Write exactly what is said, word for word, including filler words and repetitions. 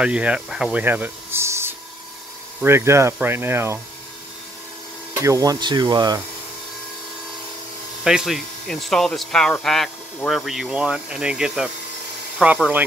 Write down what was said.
How you have how we have it rigged up right now. You'll want to uh, basically install this power pack wherever you want, and then get the proper length.